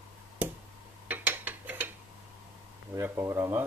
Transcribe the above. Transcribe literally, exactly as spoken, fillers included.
Bu yoqqa uraman.